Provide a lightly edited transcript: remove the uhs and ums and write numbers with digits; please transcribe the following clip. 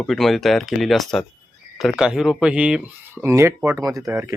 कोकोपीटमध्ये तयार केलेली असतात, तर काही रोपं ही नेट पॉटमध्ये तयार केली.